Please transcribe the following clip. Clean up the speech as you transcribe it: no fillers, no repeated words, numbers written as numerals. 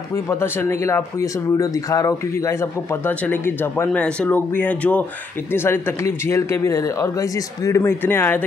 आपको ये पता चलने के लिए आपको ये सब वीडियो दिखा रहा हूँ, क्योंकि गाइस आपको पता चले कि जापान में ऐसे लोग भी हैं जो इतनी सारी तकलीफ झेल के भी रह रहे। और गाइस इस स्पीड में इतने आए थे।